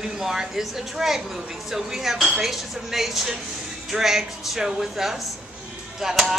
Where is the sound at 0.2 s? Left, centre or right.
Centre.